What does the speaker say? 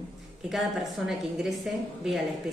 Que cada persona que ingrese vea la